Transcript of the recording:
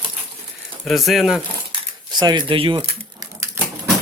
Резина. Все віддаю.